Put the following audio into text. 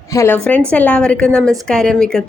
Hello friends, എല്ലാവർക്കും നമസ്കാരം.